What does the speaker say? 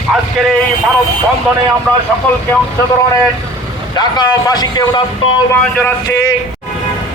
আজকের এই মানববন্ধনে আমরা সকলকে অংশগ্রহণের ঢাকাবাসীকে উদাত্ত আহ্বান জানাচ্ছি।